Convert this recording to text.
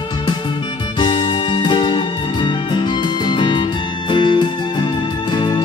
(no speech)